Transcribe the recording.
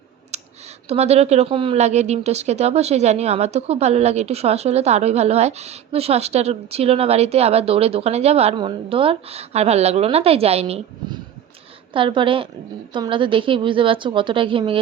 তোমাদেরও কীরকম লাগে ডিম টোস্ট খেতে অবশ্যই জানিও, আমার তো খুব ভালো লাগে। একটু সস হলে তো আরোই ভালো হয়, কিন্তু সসটা ছিল না বাড়িতে, আবার দৌড়ে দোকানে যাবো আর মন দেওয়ার আর ভালো লাগলো না, তাই যাইনি। তারপরে তোমরা তো দেখেই বুঝতে পারছো কতটা ঘেমে।